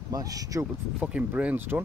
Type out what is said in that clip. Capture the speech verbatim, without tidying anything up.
My stupid fucking brain's done.